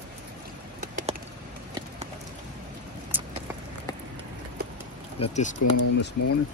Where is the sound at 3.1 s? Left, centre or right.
Centre.